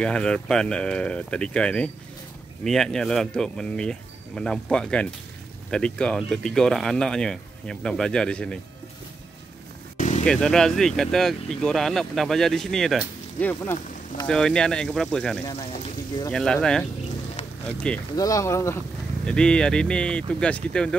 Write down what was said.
Hadapan tadika ini, niatnya adalah untuk menampakkan tadika untuk tiga orang anaknya yang pernah belajar di sini. Okey, Saudara Azli kata tiga orang anak pernah belajar di sini ya tuan? Ya, pernah. So ini anak yang keberapa sekarang ni? Ini anak yang ketiga lah. Yang last lah ya. Okey. Assalamualaikum. Jadi hari ini tugas kita untuk